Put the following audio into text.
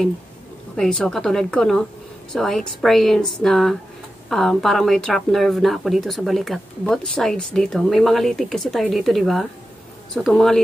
Okay, so katulad ko, no? So, I experience na parang may trap nerve na ako dito sa balikat. Both sides dito. May mga litid kasi tayo dito, di ba? So, itong mga